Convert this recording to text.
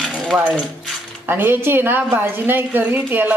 वाळले. आणि याची ना भाजी नाही करीत, याला.